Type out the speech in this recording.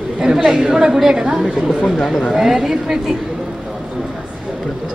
Temple ఇది కూడా గుడే కదా, వెరీ ప్రిటీ.